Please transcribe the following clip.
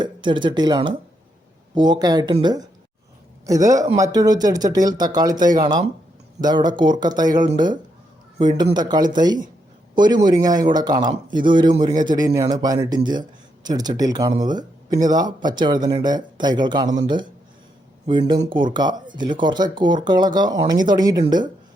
ചെടിച്ചട്ടിയിലാണ്. പൂവൊക്കെ ആയിട്ടുണ്ട്. ഇത് മറ്റൊരു ചെടിച്ചട്ടിയിൽ തക്കാളി തൈ കാണാം. ഇതാ ഇവിടെ കൂർക്ക തൈകളുണ്ട്. വീണ്ടും തക്കാളി തൈ, ഒരു മുരിങ്ങായും കൂടെ കാണാം. ഇതൊരു മുരിങ്ങ ചെടി തന്നെയാണ് 18 ഇഞ്ച് ചെടിച്ചട്ടിയിൽ കാണുന്നത്. പിന്നെ ഇതാ പച്ചവഴുതനയുടെ തൈകൾ കാണുന്നുണ്ട്. വീണ്ടും കൂർക്ക. ഇതിൽ കുറച്ച് കൂർക്കകളൊക്കെ ഉണങ്ങി തുടങ്ങിയിട്ടുണ്ട്.